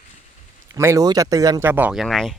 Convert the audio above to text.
ไม่รู้จะเตือนจะบอกยังไง